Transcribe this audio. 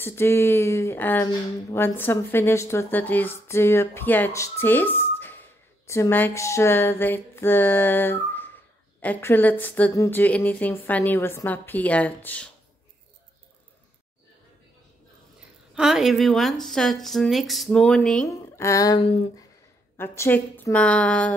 To do, once I'm finished with it, is do a pH test to make sure that the acrylates didn't do anything funny with my pH. Hi everyone, so it's the next morning. I checked my